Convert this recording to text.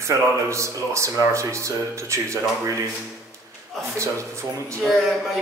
Felt like there was a lot of similarities to Tuesday night, really, in terms of performance. Yeah,